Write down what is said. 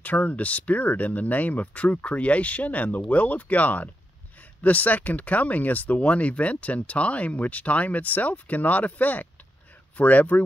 Turned to spirit in the name of true creation and the will of God. The second coming is the one event in time which time itself cannot affect. For every